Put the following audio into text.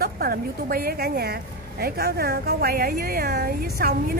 Mà làm YouTube á cả nhà, để có quay ở dưới sông dưới.